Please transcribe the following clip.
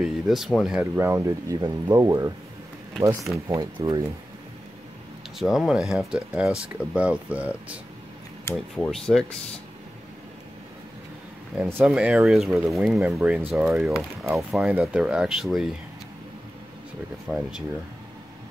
This one had rounded even lower, less than 0.3. So I'm going to have to ask about that. 0.46. And some areas where the wing membranes are, I'll find that they're actually, so I can find it here.